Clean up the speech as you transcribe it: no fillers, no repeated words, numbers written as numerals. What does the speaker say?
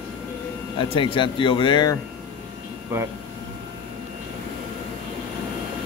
That tank's empty over there, but.